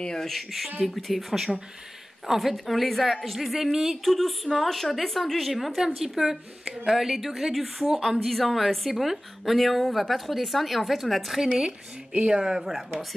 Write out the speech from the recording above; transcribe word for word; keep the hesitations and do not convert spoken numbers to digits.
Et euh, je, je suis dégoûtée, franchement. En fait, on les a, je les ai mis tout doucement. Je suis redescendue, j'ai monté un petit peu euh, les degrés du four en me disant euh, c'est bon, on est en haut, on va pas trop descendre. Et en fait, on a traîné. Et euh, voilà, bon, c'est